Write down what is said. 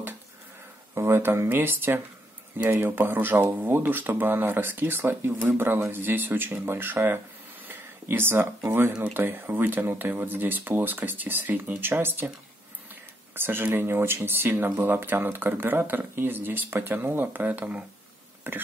В этом месте я ее погружал в воду, чтобы она раскисла, и выбрала здесь очень большая из-за выгнутой, вытянутой вот здесь плоскости средней части. К сожалению, очень сильно был обтянут карбюратор и здесь потянуло, поэтому